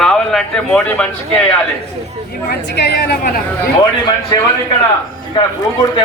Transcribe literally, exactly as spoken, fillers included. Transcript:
రావాలంటే మోడీ మనిషికే వేయాలి. మంచిగా వేయాలి మనం. మోడీ మనిషి ఎవరు ఇక్కడ? ఇక్కడ భూగుర్తు.